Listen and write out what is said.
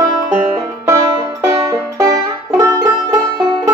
(no speech)